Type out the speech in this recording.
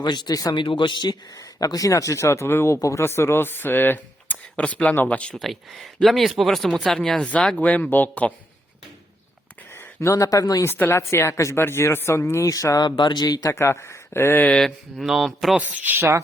Tej samej długości. Jakoś inaczej trzeba to było po prostu rozplanować tutaj. Dla mnie jest po prostu mocarnia za głęboko. No na pewno instalacja jakaś bardziej rozsądniejsza, bardziej taka no prostsza.